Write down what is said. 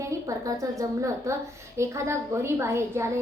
प्रकारचं जमलं तर एखादा गरीब आहे ज्याला.